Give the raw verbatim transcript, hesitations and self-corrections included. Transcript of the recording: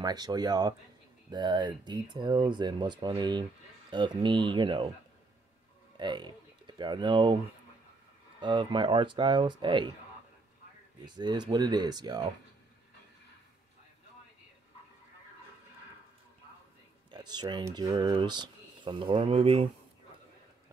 Might show y'all the details and what's funny of me, you know. Hey, if y'all know of my art styles, hey, this is what it is, y'all. Got Strangers from the horror movie.